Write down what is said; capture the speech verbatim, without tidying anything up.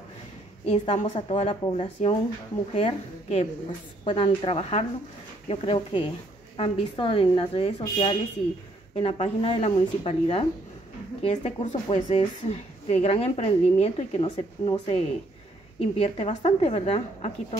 Instamos a toda la población mujer que pues, puedan trabajarlo. Yo creo que han visto en las redes sociales y en la página de la municipalidad que este curso pues es de gran emprendimiento y que no se, no se invierte bastante, ¿verdad? Aquí todo.